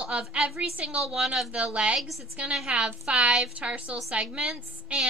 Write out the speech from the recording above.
Of every single one of the legs, it's going to have 5 tarsal segments,